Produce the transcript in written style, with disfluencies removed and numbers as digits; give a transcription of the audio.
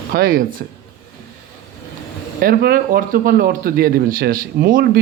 হয়ে গেছে। এরপরে অর্থ পারলে অর্থ দিয়ে দেবেন শেষ। মূল।